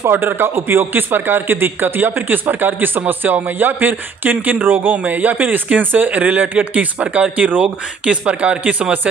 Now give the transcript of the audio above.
Powder का उपयोग किस प्रकार की दिक्कत या फिर किस प्रकार की समस्याओं में या फिर किन किन रोगों में या फिर स्किन से रिलेटेड किस प्रकार की रोग, किस प्रकार की समस्या।